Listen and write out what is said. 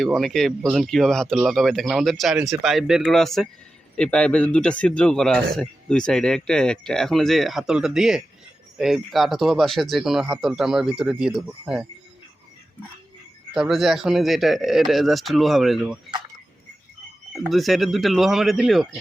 অনেকে বোঝেন কীভাবে হাতল লাগাবে। দেখেন আমাদের 4 ইঞ্চি পাইপ বের করা আছে, এই পাইপে দুটা ছিদ্র করা আছে দুই সাইডে, একটা একটা। এখন যে হাতলটা দিয়ে এই কাঠ অথবা বাঁশের যে কোনো হাতলটা আমরা ভিতরে দিয়ে দেবো। হ্যাঁ, তারপরে যে এখন যে এটা এটা জাস্ট লোহা মেরে দেবো, দুই সাইডে দুটো লোহা মেরে দিলে ওকে।